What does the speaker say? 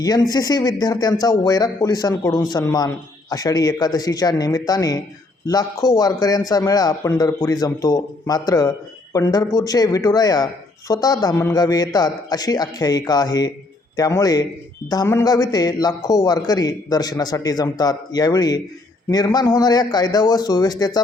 NCC विद्यार्थ्यांचा वैराग पोलिसांकडून सन्मान. आषाढी एकादशीच्या निमित्ताने लाखो वारकऱ्यांचा मेळा पंढरपुरी जमतो. मात्र पंढरपूरचे विठुराया स्वतः धामणगावी येतात अशी आख्यायिका आहे. त्यामुळे धामणगाव येथे लाखो वारकरी दर्शनासाठी जमतात. यावेळी निर्माण होणाऱ्या कायदा व सुव्यवस्थेचा.